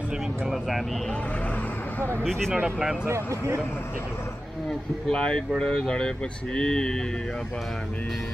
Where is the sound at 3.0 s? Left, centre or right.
Right.